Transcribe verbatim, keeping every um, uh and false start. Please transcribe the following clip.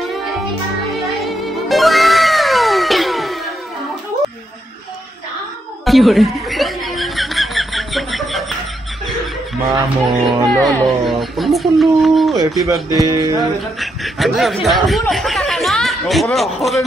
Mamo, lolo, kullu kullu, happy birthday.